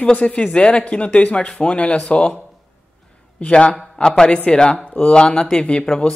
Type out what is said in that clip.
Que você fizer aqui no teu smartphone, olha só, já aparecerá lá na TV para você.